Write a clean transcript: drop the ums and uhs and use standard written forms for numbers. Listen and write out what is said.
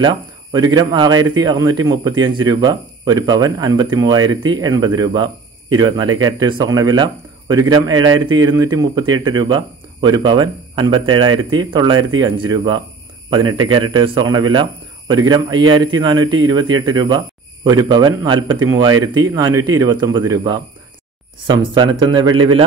ഒരു ഗ്രാം 6635 രൂപ, ഒരു പവൻ 53,080 രൂപ. 24 കാരറ്റ് സ്വർണ്ണവില ഒരു ഗ്രാം 7238 രൂപ, ഒരു പവൻ 57,905 രൂപ. 18 കാരറ്റ് സ്വർണ്ണവില ഒരു ഗ്രാം 5428 രൂപ, ഒരു പവൻ 43,429 രൂപ. സംസ്ഥാനത്ത് വെള്ളിവില.